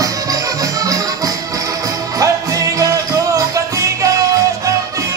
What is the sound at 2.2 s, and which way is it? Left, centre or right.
Music, right.